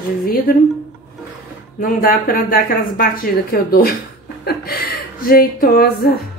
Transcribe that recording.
De vidro. Não dá pra dar aquelas batidas que eu dou. Jeitosa.